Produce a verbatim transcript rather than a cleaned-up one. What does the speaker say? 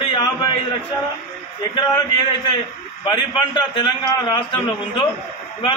యాభై ఐదు లక్షల ఎకరాలకు ఏదైతే వరి పంట తెలంగాణ రాష్ట్రంలో ఉందో ఇవాళ.